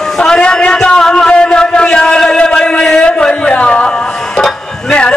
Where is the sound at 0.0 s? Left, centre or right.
Centre.